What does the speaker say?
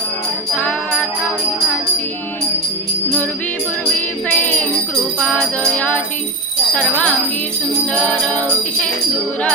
वार्ता विघ्नाची. नुरवी पूर्वी प्रेम कृपा जयाची, सर्वांगी सुंदर उटी शेंदुरा.